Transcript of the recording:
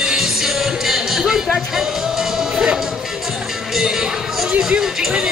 It goes back. You do.